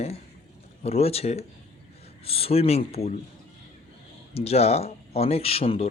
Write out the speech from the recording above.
রয়েছে swimming pool, যা অনেক সুন্দর।